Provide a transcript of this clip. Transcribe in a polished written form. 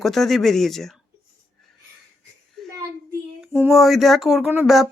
কোথা দিয়ে বেরিয়েছে? নাক দিয়ে। উমা, ওই দেখ, ওর কোনো ব্যাপার।